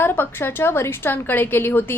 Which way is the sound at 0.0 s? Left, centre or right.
Left.